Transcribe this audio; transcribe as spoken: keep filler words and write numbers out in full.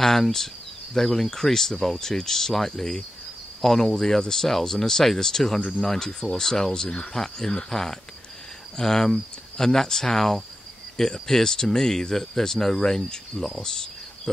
And they will increase the voltage slightly on all the other cells. And as I say, there's two hundred ninety-four cells in the pack, in the pack. Um, and that's how it appears to me that there's no range loss.